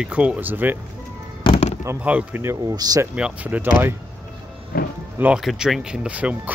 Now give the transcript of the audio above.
Quarters of it. I'm hoping it will set me up for the day, like a drink in the film.